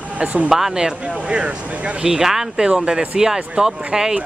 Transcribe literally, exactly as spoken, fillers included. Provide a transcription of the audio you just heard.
Es un banner gigante donde decía "Stop Hate".